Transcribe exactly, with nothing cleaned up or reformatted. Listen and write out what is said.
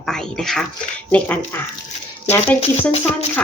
ไปนะคะในการอ่านนะเป็นคลิปสั้นๆค่ะ